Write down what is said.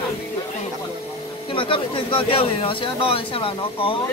Khi mà cấp điện cho kêu thì nó sẽ đo xem là nó có.